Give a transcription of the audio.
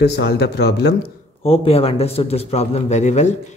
To solve the problem. Hope you have understood this problem very well.